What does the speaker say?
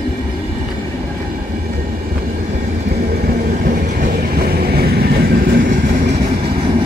(no speech)